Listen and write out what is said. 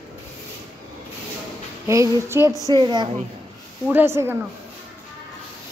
এই যে চেটছে এখন উঠেছে কেন?